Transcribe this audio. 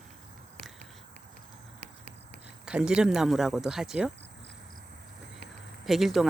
간지럼나무라고도 하지요. 100일 동안.